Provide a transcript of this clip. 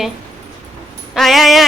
আয় আয়।